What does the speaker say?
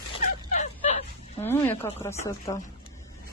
О, яка красота.